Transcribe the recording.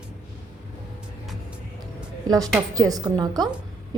ఇలా స్టఫ్ చేసుకున్నాక.